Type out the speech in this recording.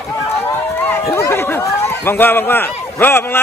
Vòng qua, vòng qua. Rồi, vòng lại.